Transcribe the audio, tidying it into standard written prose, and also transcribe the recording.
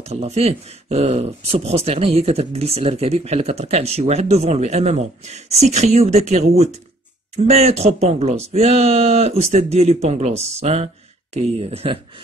تهلا فيه. Se prosterner هي كتجلس على ركابيك بحال كتركع لشي واحد، devant lui امامه. S'écriait، بدا كيغوت: Maître Pangloss، يا أستاذ ديالي Pangloss، ها كي.